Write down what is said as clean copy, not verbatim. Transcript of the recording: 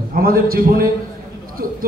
আমাদের জীবনে।